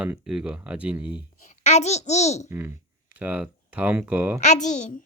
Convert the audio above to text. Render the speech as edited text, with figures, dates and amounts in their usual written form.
읽어. 아진이. 아진이. 자, 다음 거. 아진.